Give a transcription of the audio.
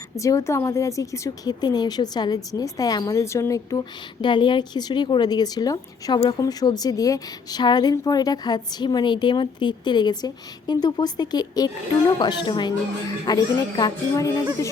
যেহেতু আমাদের আজকে কিছু খেতে নেই ওইসব চালের জিনিস, তাই আমাদের জন্য একটু ডালিয়ার খিচুড়ি করে দিয়েছিল সব রকম সবজি দিয়ে। সারাদিন পর এটা খাচ্ছি, মানে এটাই আমার তৃপ্তি লেগেছে, কিন্তু উপোস থেকে একটুও কষ্ট হয়নি। আর এখানে কাকিমার এনার্জি তো।